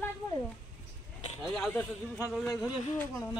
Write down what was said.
ଆଉ ଥରେ ଯିବୁ ସଞ୍ଜବେଳେ ଯାଇକି ଧରି ଆସିବୁ ଆଉ କ'ଣ।